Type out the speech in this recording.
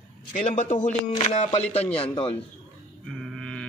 Kailan ba ito huling napalitan yan, tol?